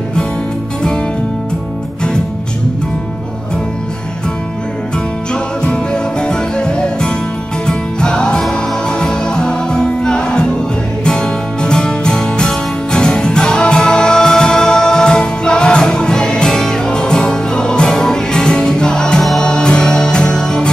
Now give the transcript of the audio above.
To a land where joy will never end. I'll fly away. I'll fly away, oh glory. I'll